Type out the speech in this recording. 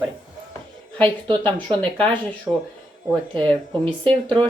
Хай хто там що не каже, що от помісив трошки.